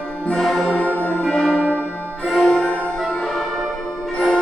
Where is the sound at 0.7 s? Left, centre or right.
Left.